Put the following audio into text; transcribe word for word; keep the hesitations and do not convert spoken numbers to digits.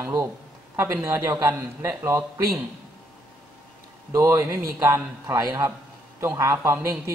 รูป ถ้าเป็นเนื้อเดียวกันและล้อกลิ้ง โดยไม่มีการถลายนะครับ จงหาความเร่งที่